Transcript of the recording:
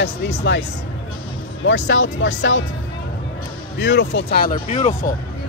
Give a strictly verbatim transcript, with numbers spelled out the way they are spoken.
Knee slice. North south, north south. Beautiful, Tyler, beautiful.